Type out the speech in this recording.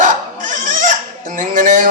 എന്നിങ്ങനെ.